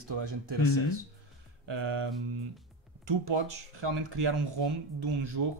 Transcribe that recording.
Toda a gente ter acesso. Tu podes realmente criar um ROM de um jogo.